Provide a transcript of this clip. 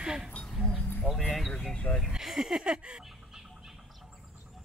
All the anger's inside.